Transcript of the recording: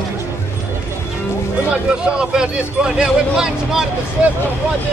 We might do a song off our disc right now. We're playing tonight at the Surf Club right there.